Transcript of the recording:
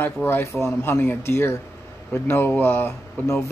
Sniper rifle and I'm hunting a deer with no.